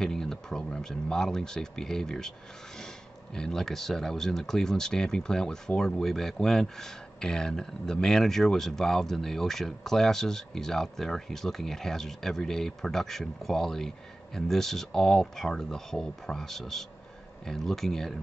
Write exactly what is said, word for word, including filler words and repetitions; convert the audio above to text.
In the programs and modeling safe behaviors. And like I said, I was in the Cleveland stamping plant with Ford way back when, and the manager was involved in the OSHA classes. He's out there, he's looking at hazards every day, production, quality, and this is all part of the whole process. And looking at and